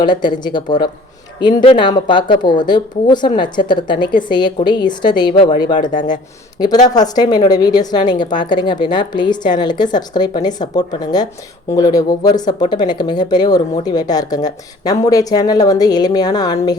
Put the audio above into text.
தெரிஞ்சுக்க போகிறோம். இன்று நாம் பார்க்க போவது பூசம் நட்சத்திரத்தன்னைக்கு செய்யக்கூடிய இஷ்ட தெய்வ வழிபாடு தாங்க. இப்போ தான் ஃபஸ்ட் டைம் என்னோடய வீடியோஸ்லாம் நீங்கள் பார்க்குறீங்க அப்படின்னா ப்ளீஸ் சேனலுக்கு சப்ஸ்கிரைப் பண்ணி சப்போர்ட் பண்ணுங்கள். உங்களுடைய ஒவ்வொரு சப்போர்ட்டும் எனக்கு மிகப்பெரிய ஒரு மோட்டிவேட்டாக இருக்குங்க. நம்முடைய சேனலில் வந்து எளிமையான ஆன்மீக